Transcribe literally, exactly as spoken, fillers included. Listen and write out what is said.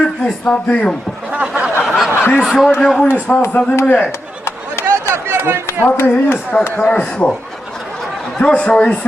Жидкость на дым. Ты сегодня будешь нас задымлять. Вот это первое Вот смотри, видишь, как хорошо. Дешево и.